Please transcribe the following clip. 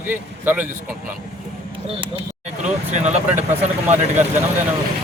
సెలవు తీసుకుంటున్నాను. నాయకులు శ్రీ నల్లపరెడ్డి ప్రసన్న కుమార్ రెడ్డి గారి జన్మదిన.